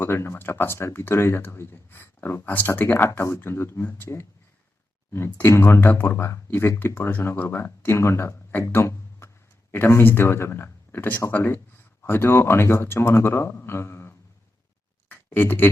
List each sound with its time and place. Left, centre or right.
0.0 s speech: left
3.2 s speech: left
5.5 s speech: left
8.7 s a sound: left
9.7 s speech: left
15.1 s a sound: left